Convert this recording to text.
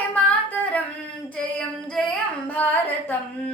మాతరం జయం జయం భారతం.